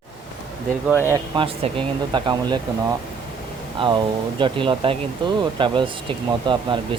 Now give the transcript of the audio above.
দীর্ঘ এক মাস থেকে কিন্তু তাকামুলের কোনো জটিলতায় কিন্তু ট্রাভেলস ঠিক মতো আপনার।